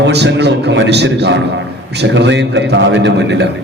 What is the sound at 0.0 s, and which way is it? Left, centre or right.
A man's voice, right.